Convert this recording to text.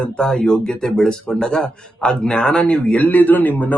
ಯೋಗ್ಯತೆ ಬೆಳೆಸ್ಕೊಂಡಾಗ ಆ ಜ್ಞಾನ ನೀವು ಎಲ್ಲಿದ್ರು ನಿಮ್ಮನ್ನ.